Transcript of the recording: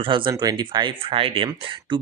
2025 Friday to.